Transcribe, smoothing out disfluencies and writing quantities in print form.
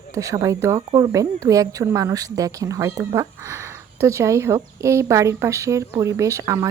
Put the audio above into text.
তো সবাই দোয়া করবেন, দু একজন মানুষ দেখেন হয়তো বা। তো যাই হোক, এই বাড়ির পাশের পরিবেশ আমার।